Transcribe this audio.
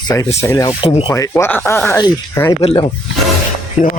ใส่ไปใส่แล้ว กลุ่มข่อย ว้าย หายเบิดแล้ว พี่น้อง